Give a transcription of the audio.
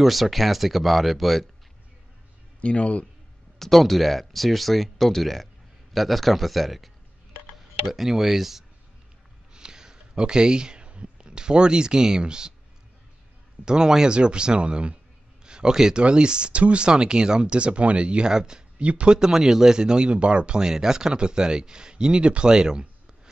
Were sarcastic about it, but you know, don't do that. Seriously, don't do that. That's kind of pathetic. But anyways, okay, 4 of these games. Don't know why you have 0% on them. Okay, or at least 2 Sonic games. I'm disappointed. You put them on your list and don't even bother playing it. That's kind of pathetic. You need to play them.